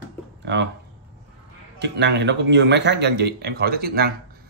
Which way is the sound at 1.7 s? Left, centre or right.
Right.